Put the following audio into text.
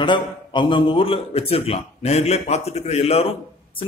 கடை அவங்கவுங்க ஊர்ல வச்சிருக்கலாம். நேர்ல பார்த்துட்டு இருக்கிற எல்லாரும்.